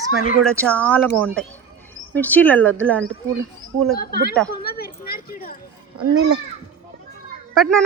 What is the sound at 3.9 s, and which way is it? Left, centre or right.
Speech, left.